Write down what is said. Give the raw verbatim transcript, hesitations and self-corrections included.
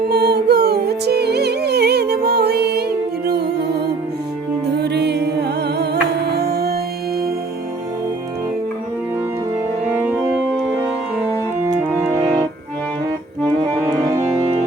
মাগো চিন্ময়ী রূপ ধরে আয়।